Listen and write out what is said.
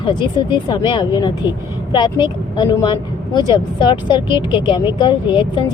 હજી સુધી સામે આવ્યું નથી. પ્રાથમિક અનુમાન મુજબ શોર્ટ સર્કિટ કે કેમિકલ રિએક્શન.